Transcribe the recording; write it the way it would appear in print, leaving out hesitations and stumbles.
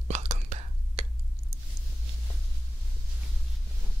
Welcome back.